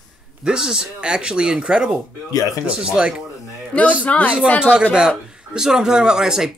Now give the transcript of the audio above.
This is actually incredible. Yeah, I think this is like... No, it's not. This is what I'm talking about. This is what I'm talking about when I say